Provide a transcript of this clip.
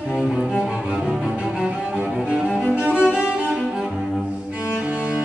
(no speech)